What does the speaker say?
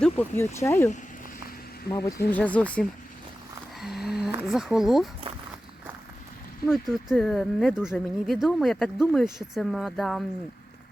Йду поп'ю чаю. Мабуть, він вже зовсім захолов. Ну і тут не дуже мені відомо. Я так думаю, що це мадам.